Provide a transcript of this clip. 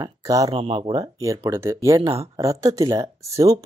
காரணமாக கூட ஏற்படுது. ஏன்னா ரத்தத்தில் சிவப்பு